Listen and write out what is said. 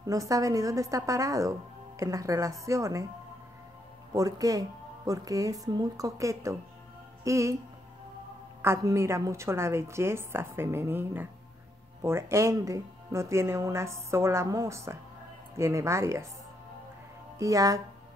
No sabe ni dónde está parado en las relaciones. ¿Por qué? Porque es muy coqueto y admira mucho la belleza femenina. Por ende, no tiene una sola moza, tiene varias. Y ha